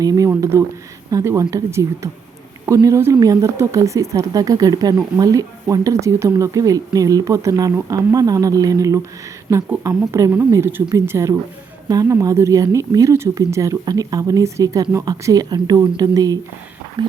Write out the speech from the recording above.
ఏమీ ఉండదు. నాది ఒంటరి జీవితం. కొన్ని రోజులు మీ అందరితో కలిసి సరదాగా గడిపాను. మళ్ళీ ఒంటరి జీవితంలోకి నేను వెళ్ళిపోతున్నాను. అమ్మ నాన్నలు లేనిళ్ళు నాకు అమ్మ ప్రేమను మీరు చూపించారు, నాన్న మాధుర్యాన్ని మీరు చూపించారు అని అవని శ్రీకర్ను అక్షయ్ అంటూ ఉంటుంది. మీరు.